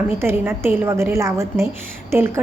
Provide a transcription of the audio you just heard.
आम्ही तरी ना तेल वगैरे लावत नाही. तेलकट.